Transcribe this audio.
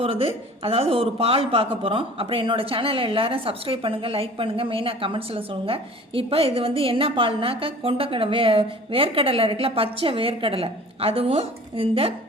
போகிறது அதாவது ஒரு பால் பார்க்க போகிறோம். அப்புறம் என்னோடய சேனலை எல்லோரும் சப்ஸ்கிரைப் பண்ணுங்கள், லைக் பண்ணுங்கள், மெயினாக கமெண்ட்ஸில் சொல்லுங்கள். இப்போ இது வந்து என்ன பால்னாக்கா கொண்டக்கடலை, வேர்க்கடலை இருக்குல்ல, பச்சை வேர்க்கடலை, அதுவும் இந்த